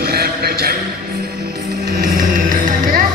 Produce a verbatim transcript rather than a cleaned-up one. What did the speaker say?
पंद्रह।